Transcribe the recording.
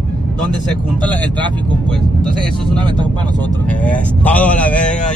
Donde se junta el tráfico, pues. Entonces eso es una ventaja para nosotros. Es todo la verga.